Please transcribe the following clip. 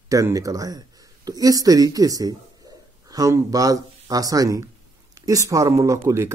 10 निकल आया। तो इस तरीके से हम बाज़ आसानी इस फार्मूला को लेकर।